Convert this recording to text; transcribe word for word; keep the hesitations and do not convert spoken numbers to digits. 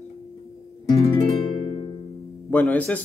Bueno, ese es.